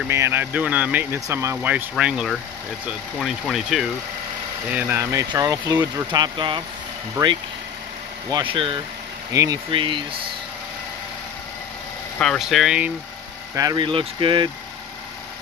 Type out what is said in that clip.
Man, I'm doing a maintenance on my wife's Wrangler. It's a 2022, and I made sure all the fluids were topped off. Brake, washer, antifreeze, power steering, battery looks good.